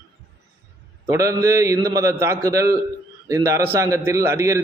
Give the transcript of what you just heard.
தொடர்ந்து இந்து மத தாக்குதல் இந்த அரசாங்கத்தில் அதிகரித்து.